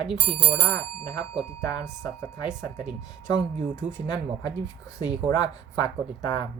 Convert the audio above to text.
ยิปซีโคราชนะครับ กดติดตาม Subscribe สั่นกระดิ่ง ช่อง YouTube Channel หมอพัฒน์ยิปซีโคราชฝากกดติดตาม